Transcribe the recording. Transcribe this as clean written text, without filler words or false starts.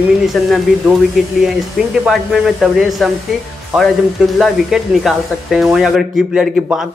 Jimmy Neesham ने भी 2 wicket लिए हैं। स्पिन डिपार्टमेंट में तबरेज शम्सी और अजमतुल्ला विकेट निकाल सकते हैं। वहीं अगर की प्लेयर की बात